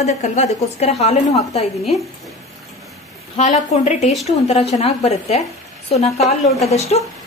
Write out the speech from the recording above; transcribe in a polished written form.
ಅದಕ್ಕಲ್ವಾ, ಅದಕ್ಕೋಸ್ಕರ ಹಾಲನ್ನು ಹಾಕ್ತಾ ಇದ್ದೀನಿ. ಹಾಲು ಹಾಕ್ಕೊಂಡ್ರೆ ಟೇಸ್ಟು ಒಂಥರ ಚೆನ್ನಾಗಿ ಬರುತ್ತೆ. ಸೊ ನಾ ಕಾಲು ಲೋಟದಷ್ಟು.